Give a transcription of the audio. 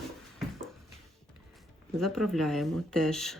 Заправляємо теж.